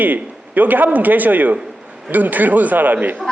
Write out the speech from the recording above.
여기 한 분 계셔요. 눈 더러운 사람이.